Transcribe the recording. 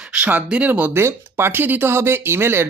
7 দিনের মধ্যে পাঠিয়ে দিতে হবে ইমেল।